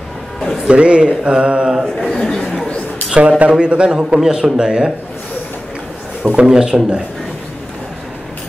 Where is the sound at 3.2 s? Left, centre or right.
Right.